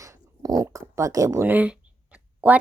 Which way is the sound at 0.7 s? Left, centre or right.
Right.